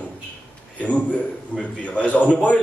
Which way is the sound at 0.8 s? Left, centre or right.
Left.